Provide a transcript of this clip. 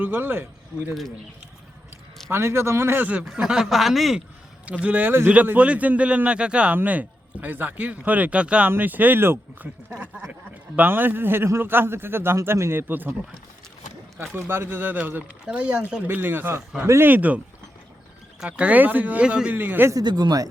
করলে উইরা দেবে না। পানির কথা মনে আছে? পানি জুলে গেলে। দুইটা পলিথিন দিলেন না কাকা আপনি? এই জাকির। হরে কাকা, আপনি সেই লোক। বাংলাদেশে এরকম লোক আছে কাকা জানতামই না এই প্রথম। কাকুর বাড়িতে যায় দেখো যে বিল্ডিং আছে। বিল্ডিং তো। কাকা কাকুর বাড়িতে যায় দেখো বিল্ডিং আছে। এসিতে ঘুমায়।